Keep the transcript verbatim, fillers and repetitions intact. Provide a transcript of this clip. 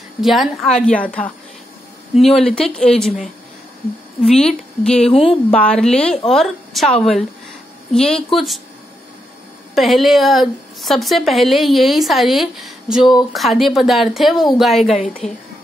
ज्ञान आ गया था नियोलिथिक एज में। वीट, गेहूं, बार्ले और चावल, ये कुछ पहले, सबसे पहले यही सारे जो खाद्य पदार्थ है वो उगाए गए थे।